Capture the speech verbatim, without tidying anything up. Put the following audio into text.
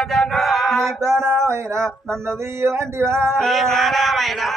నీ ప్రాణమైన నన్ను తీయవంటివా.